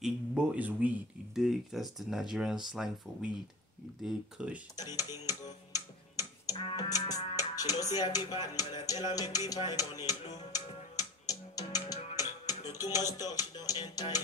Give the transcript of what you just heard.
Igbo is weed. You dig? That's the Nigerian slang for weed. You dig? Kush. She know say I be bad man, I tell her make we vibe on it low. No too much talk, she don't enter.